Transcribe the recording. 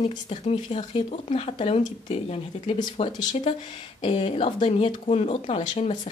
انك تستخدمي فيها خيط قطن، حتى لو انت يعني هتتلبس في وقت الشتاء، الأفضل ان هي تكون قطن علشان ما.